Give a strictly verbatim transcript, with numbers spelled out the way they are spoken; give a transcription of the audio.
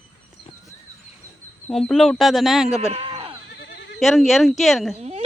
உன் பிள்ளை விட்டா தானே. அங்கே பாரு, இறங்கு இறங்கிக்கே இறங்கு.